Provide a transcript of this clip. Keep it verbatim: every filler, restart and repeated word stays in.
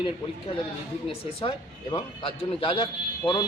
পরীক্ষা যাতে নির্বিঘ্নে শেষ হয় এবং তার জন্য যা যা করণীয়।